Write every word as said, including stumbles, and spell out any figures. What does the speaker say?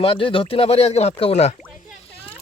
মাছ যদি ধরতে না পারি আজকে ভাত খাবো না।